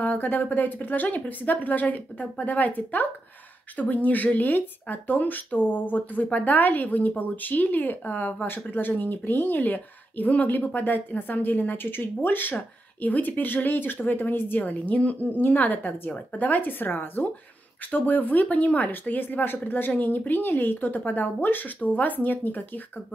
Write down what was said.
Когда вы подаете предложение, всегда подавайте так, чтобы не жалеть о том, что вот вы подали, вы не получили, ваше предложение не приняли, и вы могли бы подать на самом деле на чуть-чуть больше, и вы теперь жалеете, что вы этого не сделали. Не надо так делать. Подавайте сразу, чтобы вы понимали, что если ваше предложение не приняли и кто-то подал больше, что у вас нет никаких как бы.